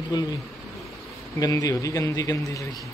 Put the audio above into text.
बिल्कुल भी गंदी हो रही, गंदी गंदी लड़की।